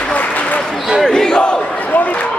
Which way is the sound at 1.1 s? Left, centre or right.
Centre.